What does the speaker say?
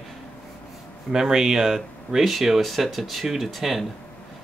Memory ratio is set to 2 to 10.